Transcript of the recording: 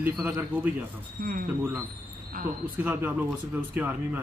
दिल्ली फतह करके वो भी गया था तैमूर लंग, तो उसके साथ भी आप लोग हो सकते हैं उसकी आर्मी में।